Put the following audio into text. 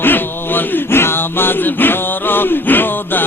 নামাজ পড় খোদা।